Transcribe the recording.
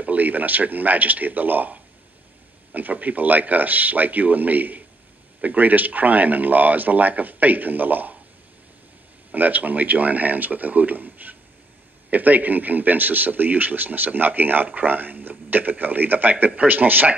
Believe in a certain majesty of the law. And for people like us, like you and me, the greatest crime in law is the lack of faith in the law. And that's when we join hands with the hoodlums. If they can convince us of the uselessness of knocking out crime, the difficulty, the fact that personal sacrifice.